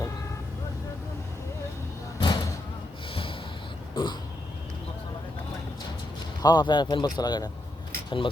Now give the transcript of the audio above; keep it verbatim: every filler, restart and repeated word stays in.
হ্যাঁ, fan fan box লাগাটা, fan box.